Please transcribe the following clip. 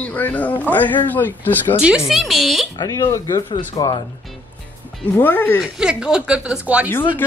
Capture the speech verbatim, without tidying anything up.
Right now, my hair's like disgusting. Do you see me? I need to look good for the squad. What? You look good for the squad. You, you look